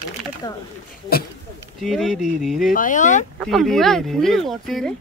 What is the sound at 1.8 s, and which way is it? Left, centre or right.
Speech, centre.